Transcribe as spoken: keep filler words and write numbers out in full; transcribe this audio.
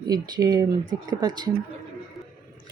এই যে দেখতে পাচ্ছেন।